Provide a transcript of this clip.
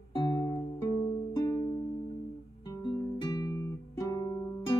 (no speech)